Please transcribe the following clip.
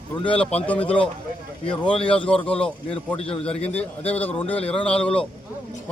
2019లో ఈ రూరల్ నియోజకవర్గంలో నేను పోటీ చేయడం జరిగింది. అదేవిధంగా 2024లో.